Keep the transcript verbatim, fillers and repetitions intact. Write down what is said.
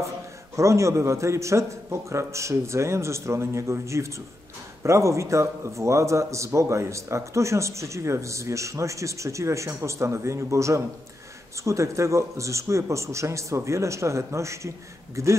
Chroni obywateli przed pokrzywdzeniem ze strony niegodziwców. Prawowita władza z Boga jest, a kto się sprzeciwia zwierzchności, sprzeciwia się postanowieniu Bożemu. Wskutek tego zyskuje posłuszeństwo wiele szlachetności, gdy